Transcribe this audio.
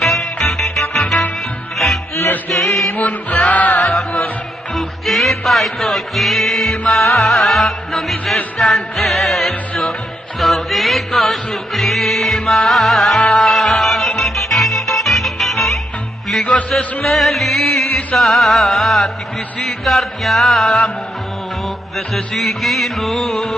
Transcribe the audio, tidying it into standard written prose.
Λες και ήμουν βράχος που χτυπάει το κύμα, νόμιζες θα αντέξω στο δικό σου κρίμα. Πλήγωσες μέλισσα τη χρυσή καρδιά μου, δε σε συγκινούσε.